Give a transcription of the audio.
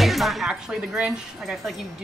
You're not actually the Grinch. Like, I feel like you